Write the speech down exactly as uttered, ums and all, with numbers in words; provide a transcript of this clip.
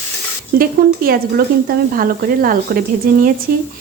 দেখুন, পেঁয়াজগুলো কিন্তু আমি ভালো করে লাল করে ভেজে নিয়েছি।